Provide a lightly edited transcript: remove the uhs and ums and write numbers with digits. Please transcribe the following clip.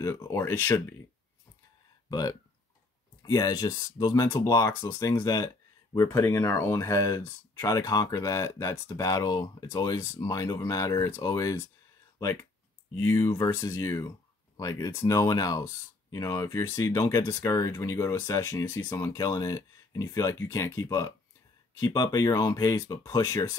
or it should be. But yeah, it's just those mental blocks, those things that we're putting in our own heads. Try to conquer that. That's the battle. It's always mind over matter. It's always like you versus you. Like, it's no one else. You know, if you see, don't get discouraged when you go to a session, you see someone killing it and you feel like you can't keep up. Keep up at your own pace, but push yourself.